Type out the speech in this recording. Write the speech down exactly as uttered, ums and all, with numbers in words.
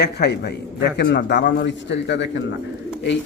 দেখাই ভাই, দেখেন না দাঁড়ানোর স্টাইলটা দেখেন না এই।